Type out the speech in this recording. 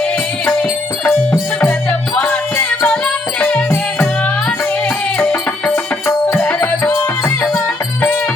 விதை போட்டு வளர்த்தேனே நானே. விறகோடு.